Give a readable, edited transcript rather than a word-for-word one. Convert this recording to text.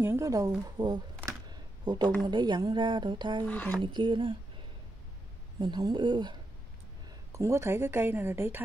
Những cái đồ phụ tùng để dặn ra rồi thay rồi này kia đó, mình không yêu. Cũng có thể cái cây này là để thay.